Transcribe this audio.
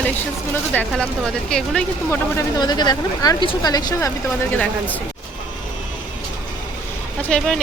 কালেকশনসগুলো তো দেখালাম তোমাদেরকে, এগুলোই কিন্তু মোটামুটি আমি তোমাদেরকে দেখালাম। আর কিছু কালেকশন আমি তোমাদেরকে দেখাচ্ছি। আচ্ছা, এবার।